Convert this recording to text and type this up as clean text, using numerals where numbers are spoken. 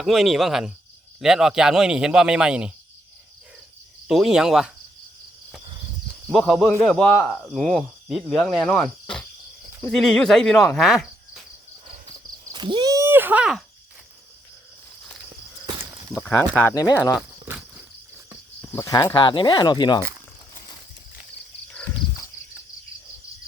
หน่วยนี่ว่างหันแล่นออกจากหน่วยนี่เห็นบ่ใหม่ๆนี่ ตัวอีหยังวะ บ่เขาเบิ่งเด้อบ่หนูติดเหลืองแน่นอน มันสิรีอยู่ไสพี่น้องฮะ ยี่ห้า บักหางขาดในแม่เนาะ บักหางขาดในแม่เนาะพี่น้อง